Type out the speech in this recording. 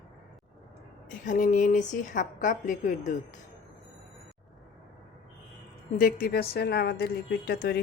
এখানে নিয়ে নিয়েছি half cup liquid দুধ। দেখতে পাচ্ছেন আমাদের লিকুইডটা তৈরি।